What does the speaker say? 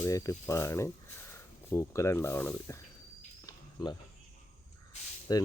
ആദ്യമായിട്ട് ഇപ്പോഴാണ് പൂക്കുല ഉണ്ടാവണത്. ഇത്.